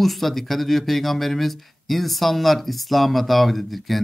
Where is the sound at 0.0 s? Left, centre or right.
Centre.